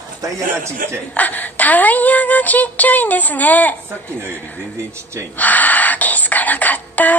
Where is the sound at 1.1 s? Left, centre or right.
Left.